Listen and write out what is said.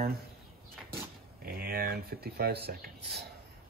And 55 seconds.